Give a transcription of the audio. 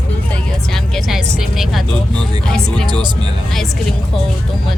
ફૂલ થઈ ગયો છે. આમ કે છે આઈસ્ક્રીમ નહીં ખાતો. દૂધનો શ્રીખંડ, દૂધ જોશ મેલા. આઈસ્ક્રીમ ખાઓ તો.